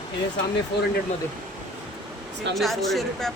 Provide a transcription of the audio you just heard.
हे सामने 400 मध्ये. सामने 400 400. रुपया.